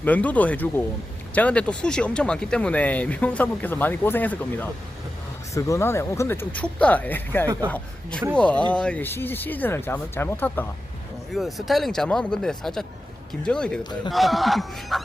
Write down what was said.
면도도 해주고. 제가 근데 또 숱이 엄청 많기 때문에 미용사분께서 많이 고생했을 겁니다. 스근하네. 근데 좀 춥다. 이렇게 하니까 추워. 아, 이제 시즌을 잘못 탔다. 이거 스타일링 잘못하면 근데 살짝 김정은이 되겠다. 이거.